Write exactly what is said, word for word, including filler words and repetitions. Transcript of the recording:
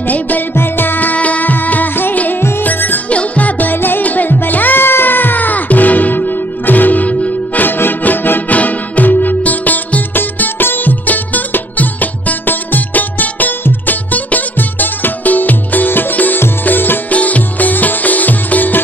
بلبلا یو کابلی بلبلا.